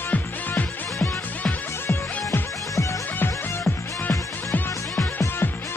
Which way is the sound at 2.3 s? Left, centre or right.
Left.